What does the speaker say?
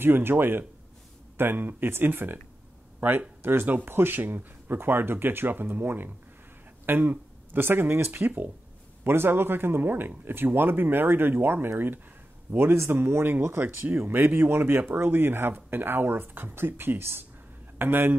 You enjoy it, then it's infinite, right? There is no pushing required to get you up in the morning. And the second thing is people. What does that look like in the morning? If you want to be married or you are married, what does the morning look like to you? Maybe you want to be up early and have an hour of complete peace. And then